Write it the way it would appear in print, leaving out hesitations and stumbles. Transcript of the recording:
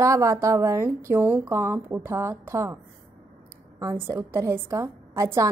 वातावरण क्यों कांप उठा था? आंसर उत्तर है इसका, अचानक।